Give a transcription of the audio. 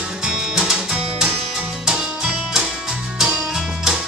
(no speech)